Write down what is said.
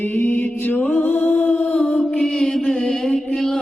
চোখে দেখলাম।